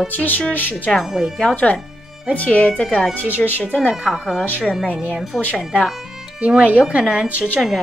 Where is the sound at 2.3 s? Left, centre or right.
Left.